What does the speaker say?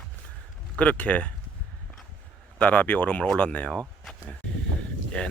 그렇게 따라비 오름을 올랐네요. 예.